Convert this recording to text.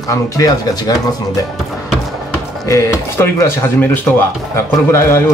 切れ味が違いますので、一人暮らし始める人はこれぐらいは用